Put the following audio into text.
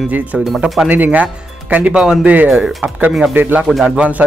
So இது மட்டும் பண்ணிடுங்க. கண்டிப்பாக வந்து அப்கமிங் அப்டேட்லாம் கொஞ்சம் அட்வான்ஸாக.